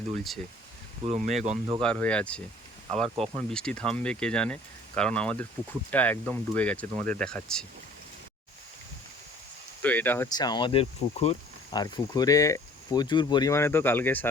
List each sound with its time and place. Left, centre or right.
1.0 s speech: right
1.5 s speech: centre
1.8 s speech: centre
9.8 s speech: centre